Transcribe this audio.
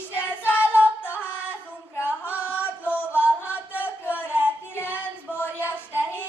Isten szállott a házunkra, hat lóval, hat ökörrel, kilenc borjas tehén.